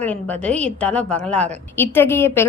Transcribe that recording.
என்பது இத்தல வரலாறு. இத்தகைய.